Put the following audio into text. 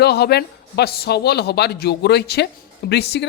হবেন বা সবল হবার যোগ রয়েছে। বৃশ্চিক।